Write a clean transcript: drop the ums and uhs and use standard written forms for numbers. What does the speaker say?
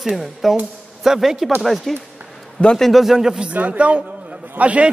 Então, você vem aqui para trás aqui. Dan tem 12 anos de oficina. Então, a gente.